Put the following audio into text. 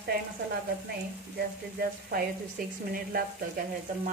Time असा लागत नाही, जास्तीत जास्त 5 to 6 minute लागतं का ह्याचा.